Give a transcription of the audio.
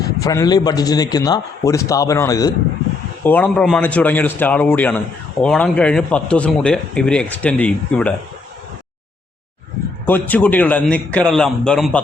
Friendly ബഡ്ജറ്റിൽ നിൽക്കുന്ന ഒരു സ്ഥാപനമാണിത്. ഓണം പ്രമാണിച്ച് തുടങ്ങിയൊരു സ്റ്റാൾ കൂടിയാണ്. ഓണം കഴിഞ്ഞ് 10 ദിവസം കൂടി ഇവർ എക്സ്റ്റെൻഡ് ചെയ്യും. ഇവിടെ കൊച്ചുകുട്ടികളുടെ നിക്കറെല്ലാം വെറും